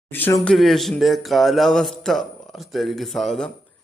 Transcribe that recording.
വിഷ്ണു ക്രിയേഷന്റെ കാലാവസ്ഥ വാർത്തയിലേക്ക് സ്വാഗതം.